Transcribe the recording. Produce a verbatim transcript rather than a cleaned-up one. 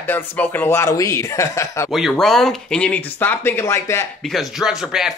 Done smoking a lot of weed. Well, you're wrong, and you need to stop thinking like that because drugs are bad.